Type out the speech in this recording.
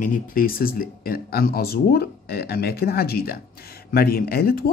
Many places، أن أزور أماكن عديدة. مريم قالت.